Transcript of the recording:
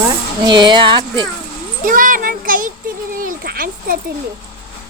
ಏ ಹಾಕ್ದೆ. ಇವ ನನ್ನ ಕೈ ಇಲ್ಲಿ ಕಾಣಿಸ್ತೈತಿ ಇಲ್ಲಿ.